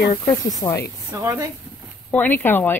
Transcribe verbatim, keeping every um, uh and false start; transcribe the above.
Your Christmas lights. Now, are they? Or any kind of light.